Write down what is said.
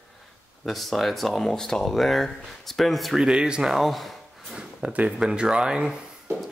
This side's almost all there. It's been 3 days now that they've been drying.